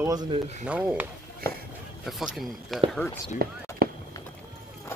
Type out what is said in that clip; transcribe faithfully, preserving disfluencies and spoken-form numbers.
Wasn't it? No. That fucking, that hurts, dude.